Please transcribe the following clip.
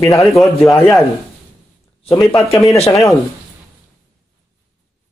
Pinakalikod, di ba? Yan. So may paa at kamay na siya ngayon.